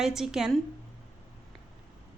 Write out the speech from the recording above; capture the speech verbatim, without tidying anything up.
Chicken.